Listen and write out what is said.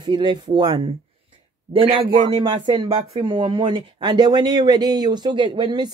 He left one. Then again, he must send back for more money. And then when he ready, he used to get, when me